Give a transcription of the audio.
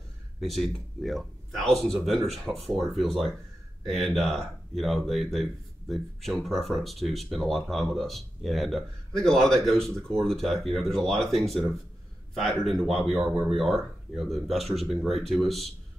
And you see, thousands of vendors on the floor, it feels like. And, you know, they've shown preference to spend a lot of time with us. Yeah. And I think a lot of that goes to the core of the tech. You know, there's a lot of things that have factored into why we are where we are. You know, the investors have been great to us.